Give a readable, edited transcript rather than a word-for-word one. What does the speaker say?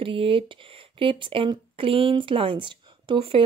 create crisp and clean lines to fill.